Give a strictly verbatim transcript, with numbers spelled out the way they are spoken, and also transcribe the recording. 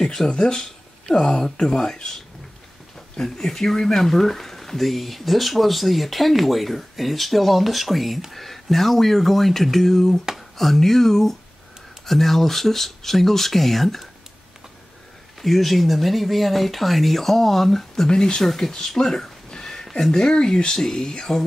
Of this uh, device. And if you remember, the this was the attenuator, and it's still on the screen. Now we are going to do a new analysis, single scan, using the Mini V N A Tiny on the Mini Circuit splitter. And there you see a